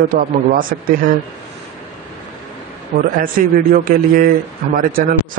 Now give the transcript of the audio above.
तो आप मंगवा सकते हैं। और ऐसी वीडियो के लिए हमारे चैनल को।